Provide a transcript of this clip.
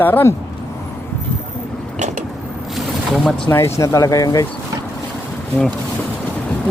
Too much nice na talaga yan, guys.